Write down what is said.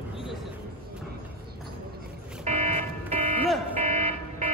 Двигайся. На!